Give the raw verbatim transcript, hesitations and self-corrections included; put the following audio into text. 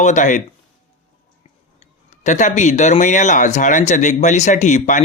लावत आहेत. तथापि दर महिन्याला झाडांच्या देखभालीसाठी पाणी.